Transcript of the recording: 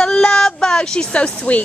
A love bug. She's so sweet.